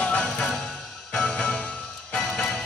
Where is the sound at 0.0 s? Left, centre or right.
Left.